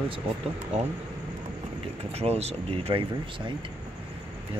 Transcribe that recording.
Auto on for the controls of the driver side. We